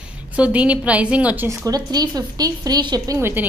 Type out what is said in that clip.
So దీని pricing వచ్చేసి కూడా 350 free shipping with in.